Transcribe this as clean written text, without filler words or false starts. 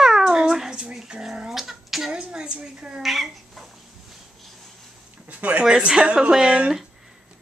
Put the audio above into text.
There's my sweet girl. There's my sweet girl. Where's Evelyn?